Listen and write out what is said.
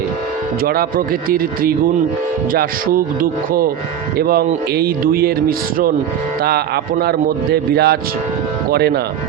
জড়া প্রকৃতির ত্রিগুণ যা সুখ দুঃখ এবং এই দুইয়ের মিশ্রণ, তা আপনার মধ্যে বিরাজ করে না।